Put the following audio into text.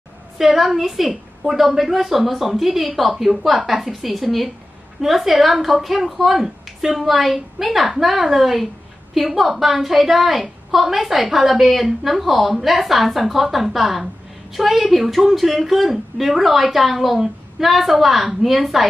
เซรั่มนิสิตอุดมไปด้วยส่วนผสมที่ดีต่อผิวกว่า 84 ชนิด เนื้อเซรั่มเขาเข้มข้น ซึมไว ไม่หนักหน้าเลย ผิวบอบบางใช้ได้ เพราะไม่ใส่พาราเบน น้ำหอม และสารสังเคราะห์ต่างๆ ช่วยให้ผิวชุ่มชื้นขึ้น ริ้วรอยจางลง หน้าสว่าง เนียนใส